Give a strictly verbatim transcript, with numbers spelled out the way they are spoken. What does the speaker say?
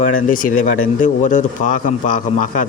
சிதைவடைந்து சிதைவடைந்து ஒவ்வொரு பாகம் பாகமாக.